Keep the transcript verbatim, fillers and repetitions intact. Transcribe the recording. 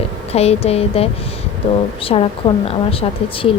খাইয়ে টাইয়ে দেয়। তো সারাক্ষণ আমার সাথে ছিল।